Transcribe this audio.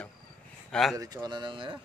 Ha? Diretso ka na ng ano?